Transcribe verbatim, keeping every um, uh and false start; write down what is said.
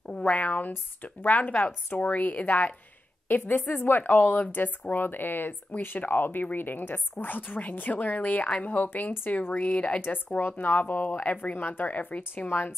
round, roundabout story that if this is what all of Discworld is, we should all be reading Discworld regularly. I'm hoping to read a Discworld novel every month or every two months.